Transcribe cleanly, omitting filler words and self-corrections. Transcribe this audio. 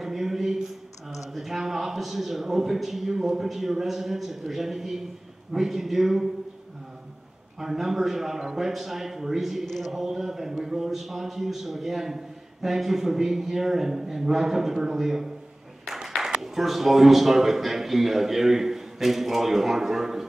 Community. The town offices are open to you, open to your residents. If there's anything we can do, our numbers are on our website. We're easy to get a hold of, and we will respond to you. So again, thank you for being here, and welcome to Bernalillo. First of all, let me start by thanking Gary. Thank you for all your hard work.